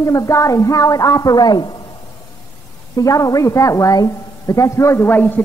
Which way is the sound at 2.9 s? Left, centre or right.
Left.